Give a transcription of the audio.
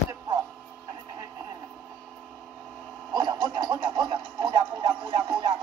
Wooga, wooga, wooga, wooga. Buda, buda, buda, buda.